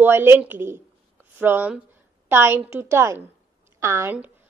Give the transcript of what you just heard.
Violently from time to time and